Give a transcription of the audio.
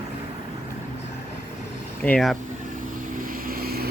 นี่ครับ